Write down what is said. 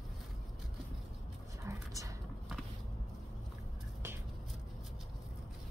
살짝 이렇게.